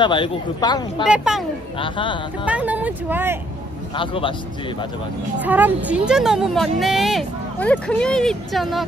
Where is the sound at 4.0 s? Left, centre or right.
Centre.